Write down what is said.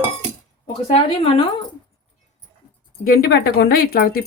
ఒకసారి మనం గెంటి పెట్టకుండా ఇట్లా.